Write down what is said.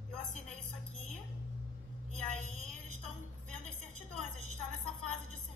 Eu assinei isso aqui e aí eles estão vendo as certidões. A gente está nessa fase de